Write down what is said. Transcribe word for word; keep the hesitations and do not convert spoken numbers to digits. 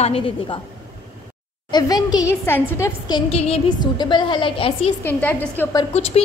दाने दे देगा। इवन कि ये सेंसिटिव स्किन के लिए भी सूटेबल है, लाइक ऐसी स्किन टाइप जिसके ऊपर कुछ भी।